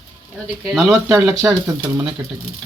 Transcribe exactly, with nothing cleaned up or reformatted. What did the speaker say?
ಯಾವುದಕ್ಕೆ? ನಲ್ವತ್ತೆರಡು ಲಕ್ಷ ಆಗುತ್ತಂತಲ್ಲ ಮನೆ ಕಟ್ಟಕ್ಕೆ.